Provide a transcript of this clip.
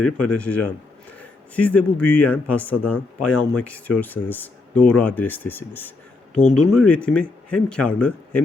Paylaşacağım. Siz de bu büyüyen pastadan pay almak istiyorsanız doğru adrestesiniz. Dondurma üretimi hem karlı hem